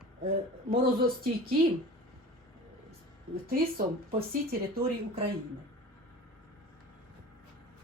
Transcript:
Морозостійким тисом по всій території України.